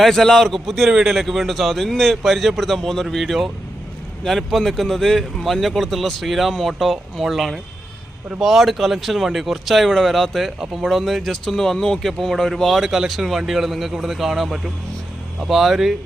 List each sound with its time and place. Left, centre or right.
0.0 s a man's voice: centre
12.8 s a man's voice: centre